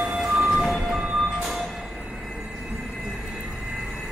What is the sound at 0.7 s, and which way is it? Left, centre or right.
Music, centre.